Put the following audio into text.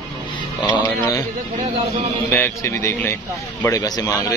और बैक से भी देख लें, बड़े पैसे मांग रहे।